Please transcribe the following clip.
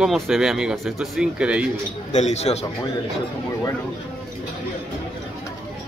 Cómo se ve, amigos, esto es increíble. Delicioso, muy delicioso, muy bueno.